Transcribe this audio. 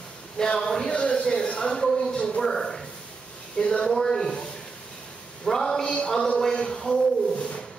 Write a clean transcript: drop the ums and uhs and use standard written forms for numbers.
Now, what he doesn't understand is I'm going to work in the morning. Rob me on the way home.